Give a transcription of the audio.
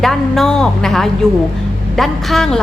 ด้านนอกนะคะ อยู่ด้านข้าง